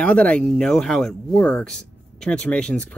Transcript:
Now that I know how it works, transformations